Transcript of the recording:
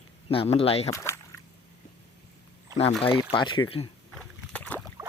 น้ำมันไหลครับ น้ำไหลปลาถึก